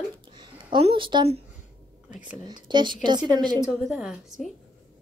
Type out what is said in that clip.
Almost done. Excellent. You can Just the see the minutes over there, see?